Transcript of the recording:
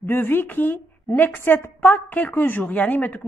De vie qui n'excède pas quelques jours، يعني ما.